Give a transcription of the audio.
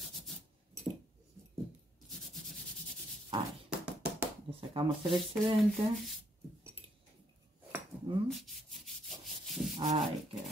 Ahí. Le sacamos el excedente. Ahí queda.